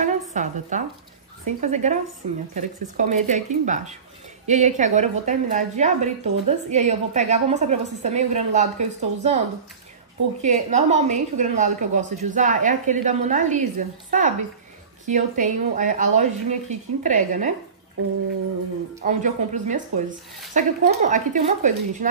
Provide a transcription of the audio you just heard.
Palhaçada, tá? Sem fazer gracinha. Quero que vocês comentem aqui embaixo. E aí aqui agora eu vou terminar de abrir todas. E aí eu vou pegar, vou mostrar pra vocês também o granulado que eu estou usando. Porque normalmente o granulado que eu gosto de usar é aquele da Monalisa, sabe? Que eu tenho a lojinha aqui que entrega, né? Onde eu compro as minhas coisas. Só que como... Aqui tem uma coisa, gente.